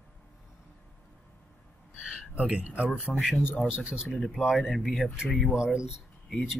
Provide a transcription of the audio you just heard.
Okay, our functions are successfully deployed and we have three URLs. Each